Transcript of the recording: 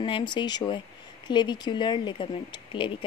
Name से ही show है, clavicular ligament, clavicle.